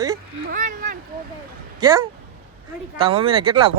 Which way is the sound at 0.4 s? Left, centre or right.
Right.